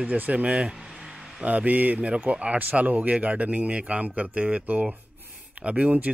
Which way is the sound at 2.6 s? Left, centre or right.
Right.